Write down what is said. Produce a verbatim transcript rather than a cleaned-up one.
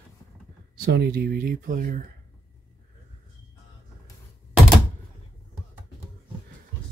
Sony D V D player.